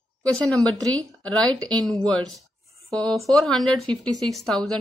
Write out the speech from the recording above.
Question number 3, write in words. For 456,000.